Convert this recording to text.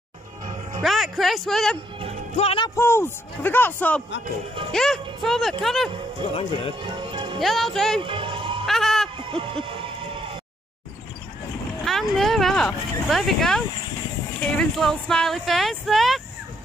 Right, Chris, where are them rotten apples? Have we got some? Apples? Yeah, from at Connor. I've got an hand grenade. Yeah, that'll do. And they're off. There we go. Kieran's little smiley face there.